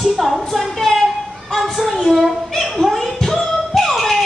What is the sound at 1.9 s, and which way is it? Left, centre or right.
Speech, centre.